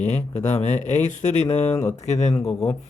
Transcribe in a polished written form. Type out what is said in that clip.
그 다음에 A3는 어떻게 되는 거고?